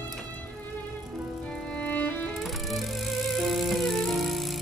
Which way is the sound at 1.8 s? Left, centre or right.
Left.